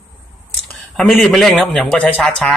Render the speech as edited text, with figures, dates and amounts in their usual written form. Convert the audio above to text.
ถ้าไม่รีบไม่เร่งนะครับเนี่ยผมก็ใช้ชาร์จช้า